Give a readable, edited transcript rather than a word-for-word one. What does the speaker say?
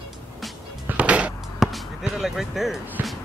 You did it like right there.